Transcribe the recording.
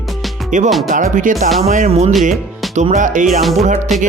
এবং তারাপীঠে তারা মায়ের মন্দিরে তোমরা এই রামপুরহাট থেকে